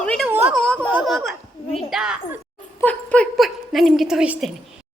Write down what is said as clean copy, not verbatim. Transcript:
ಬಿಡು, ಹೋಗು ಹೋಗು ಹೋಗು ಹೋಗು. ಬಿಡ. ಪೋಯ್ ಪೋಯ್ ಪೋಯ್, ನಾನು ನಿಮಗೆ ತೋರಿಸ್ತೇನೆ.